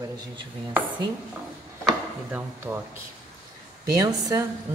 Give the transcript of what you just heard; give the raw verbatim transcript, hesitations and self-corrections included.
Agora a gente vem assim e dá um toque. Pensa.